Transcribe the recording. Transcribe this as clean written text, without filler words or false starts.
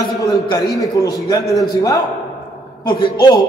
Clásico del Caribe con los Gigantes del Cibao. Porque, ojo,